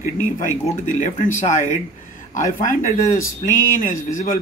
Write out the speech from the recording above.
Kidney. If I go to the left hand side, I find that the spleen is visible.